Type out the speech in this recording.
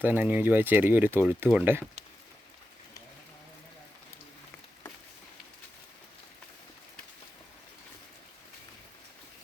അനുയോജ്യമായ ചെറിയൊരു തൊഴുത്തുമുണ്ട്.